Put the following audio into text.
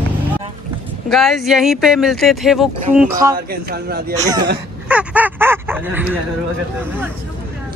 Guys यहीं पे मिलते थे वो खूंखार। इंसान बना दिया गया। पहले हम जानवर हुआ करते थे।